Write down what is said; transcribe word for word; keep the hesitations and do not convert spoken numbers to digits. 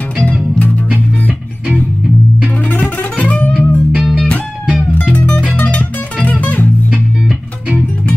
(no speech)